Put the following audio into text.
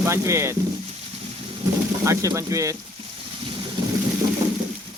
25, 825.